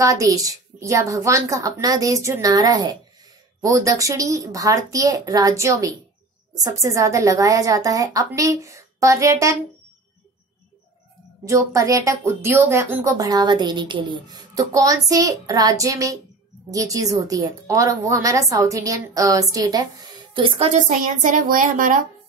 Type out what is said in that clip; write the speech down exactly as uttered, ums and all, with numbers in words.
का देश या भगवान का अपना देश जो नारा है वो दक्षिणी भारतीय राज्यों में सबसे ज्यादा लगाया जाता है अपने पर्यटन, जो पर्यटक उद्योग है उनको बढ़ावा देने के लिए। तो कौन से राज्य में ये चीज होती है? और वो हमारा south Indian state है। तो इसका जो सही आंसर है वो है हमारा।